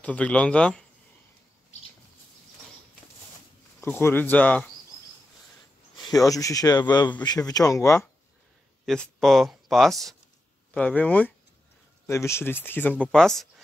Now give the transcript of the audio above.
To wygląda. Kukurydza oczywiście się wyciągła. Jest po pas. Prawie mój. Najwyższe listki są po pas.